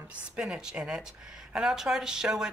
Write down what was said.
spinach in it, and I'll try to show it.